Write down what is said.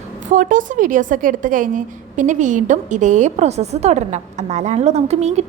ഫോട്ടോസും വീഡിയോസൊക്കെ എടുത്തു കഴിഞ്ഞ് പിന്നെ വീണ്ടും ഇതേ പ്രോസസ്സ് തുടരണം. എന്നാലാണല്ലോ നമുക്ക് മീൻ കിട്ടുക.